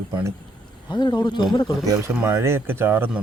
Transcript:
പണി. അത്യാവശ്യം മഴയൊക്കെ ചാറുന്നുണ്ട്.